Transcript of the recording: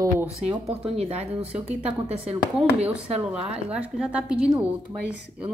Sem oportunidade, eu não sei o que tá acontecendo com o meu celular. Eu acho que já tá pedindo outro, mas eu não.